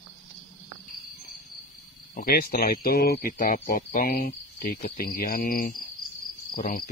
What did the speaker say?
Oke, setelah itu kita potong di ketinggian kurang lebih.